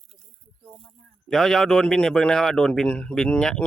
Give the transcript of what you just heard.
เดี๋ยวเอาโดรนบินให้เบิ่งนะครับว่าโดรนบินบิน